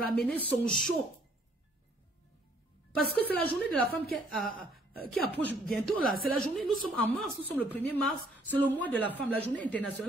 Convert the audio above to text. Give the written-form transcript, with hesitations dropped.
Ramener son show. Parce que c'est la journée de la femme qui approche bientôt là. C'est la journée, nous sommes en mars, nous sommes le 1er mars, c'est le mois de la femme, la journée internationale.